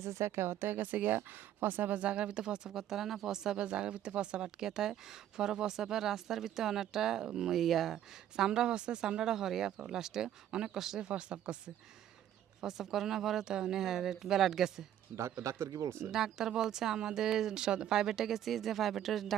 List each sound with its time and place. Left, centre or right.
0.0 s speech: right; by 11.7 s centre
12.6 s speech: centre
15.1 s speech: right
15.9 s speech: right
16.1 s speech: centre